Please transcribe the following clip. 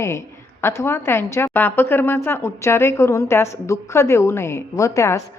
अथवा त्यांच्या पापकर्माचा उच्चारे करून त्यास दुःख देऊ नये व त्यास.